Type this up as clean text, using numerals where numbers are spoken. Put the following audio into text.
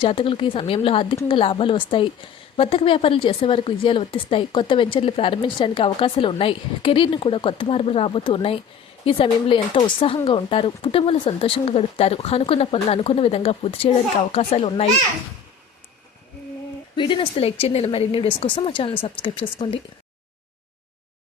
జాతకులకు ఈ సమయంలో ఆర్థికంగా లాభాలు వస్తాయి. వర్తక వ్యాపారాలు చేసేవారికి విజయాలు వర్తిస్తాయి. కొత్త వెంచర్లు ప్రారంభించడానికి అవకాశాలు ఉన్నాయి. కెరీర్ను కూడా కొత్త మార్పులు రాబోతూ ఉన్నాయి. ఈ సమయంలో ఎంతో ఉత్సాహంగా ఉంటారు. కుటుంబంలో సంతోషంగా గడుపుతారు. అనుకున్న పనులు అనుకున్న విధంగా పూర్తి చేయడానికి అవకాశాలు ఉన్నాయి. వీడియో నచ్చితే లైక్ చేయండి. మరిన్ని వీడియోస్ కోసం మా ఛానల్ సబ్స్క్రైబ్ చేసుకోండి.